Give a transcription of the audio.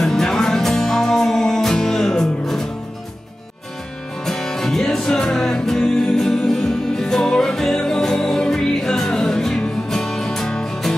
Now I'm on the run. Yes, I'm blue for a memory of you.